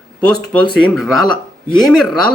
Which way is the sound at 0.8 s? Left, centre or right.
Centre.